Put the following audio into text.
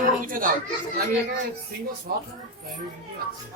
মুছে দাও। আমি এখানে সিঙ্গেল শট আমি বুঝতে পারছি।